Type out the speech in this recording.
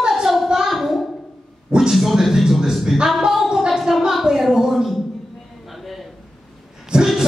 Cha ufahamu which is on the things of the Spirit. Ambao uko katika mambo ya rohoni. Things.